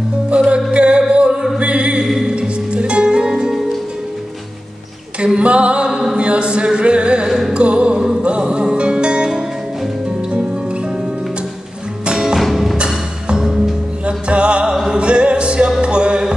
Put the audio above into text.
¿Para qué volviste? Qué mal me hace recordar. La tarde se ha puesto.